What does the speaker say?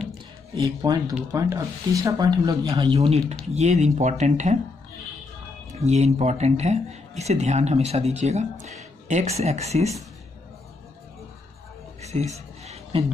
एक पॉइंट, दो पॉइंट और तीसरा पॉइंट हम लोग यहाँ यूनिट, ये इम्पॉर्टेंट है, ये इम्पॉर्टेंट है, इसे ध्यान हमेशा दीजिएगा। एक्स एक्सिस में।